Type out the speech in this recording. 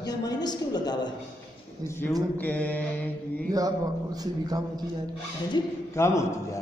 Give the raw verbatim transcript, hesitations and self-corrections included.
यह माइनस क्यों लगा हुआ है? क्योंकि ये अब उससे भी कम होती है। हाँ जी। कम होती।